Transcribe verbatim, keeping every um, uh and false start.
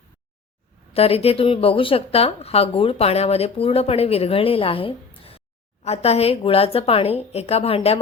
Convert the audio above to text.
तर इथे तुम्ही बघू शकता, हा गूळ पाण्यामध्ये पूर्णपणे विरघळलेला आहे. आता हे गुळाचं पाणी एका भांड्यामध्ये.